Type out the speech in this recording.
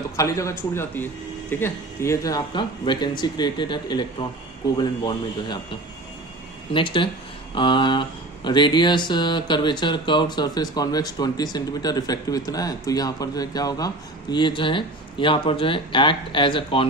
तो खाली जगह छूट जाती है, ठीक है। तो ये जो है आपका vacancy created at electron covalent bond में जो है आपका। नेक्स्ट है radius curvature curve surface convex 20 centimetre refractive इतना है, तो यहाँ पर जो है क्या होगा, तो ये जो है यहाँ पर जो है act as a.